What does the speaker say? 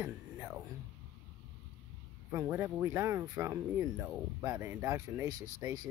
You know, from whatever we learned from, you know, by the indoctrination station.